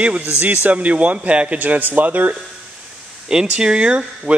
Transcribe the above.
With the Z71 package and its leather interior with